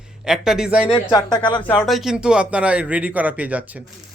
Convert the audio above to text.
একটা ডিজাইনের চারটা কালার, চারটাই কিন্তু আপনারা রেডি করা পেয়ে যাচ্ছেন।